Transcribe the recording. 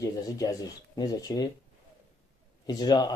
Gecəsi gəzir. Necə ki, Hicri.